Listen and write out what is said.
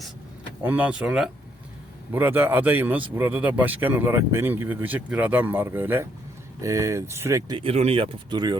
Ondan sonra burada adayımız, burada da başkan olarak benim gibi gıcık bir adam var böyle. Sürekli ironi yapıp duruyor.